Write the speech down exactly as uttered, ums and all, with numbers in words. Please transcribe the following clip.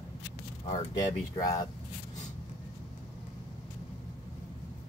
Or Debbie's Drive.